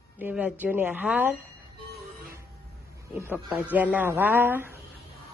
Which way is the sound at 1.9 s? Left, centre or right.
Right.